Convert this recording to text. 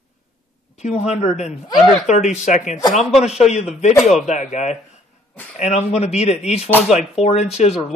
200 in under 30 seconds. And I'm going to show you the video of that guy. And I'm going to beat it. Each one's like 4 inches or